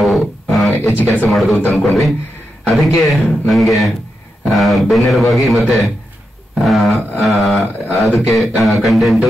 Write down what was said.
ಹೆಚ್ಚು ಕೆಲಸ ಮಾಡೋದು ಅಂತ ಅನ್ಕೊಂಡ್ವಿ. ಅದಕ್ಕೆ ನಮಗೆ ಬೆನ್ನೆಲುಬಾಗಿ ಮತ್ತೆ ಅದಕ್ಕೆ ಕಂಟೆಂಟ್.